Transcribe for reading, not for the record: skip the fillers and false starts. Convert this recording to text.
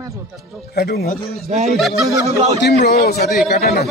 काटौँ न। तिम्रो हो साथी, काट न।